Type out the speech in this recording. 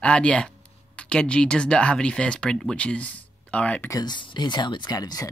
And yeah, Genji does not have any face print, which is alright because his helmet's kind of his head.